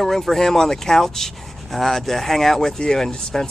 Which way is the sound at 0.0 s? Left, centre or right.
Centre.